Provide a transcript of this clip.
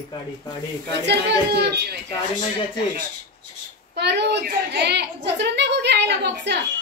काडी काडी काडी उचल नाही घ्यायची, काडी नाही घ्यायची. परू, ए, उचलून नको घ्यायला बॉक्स.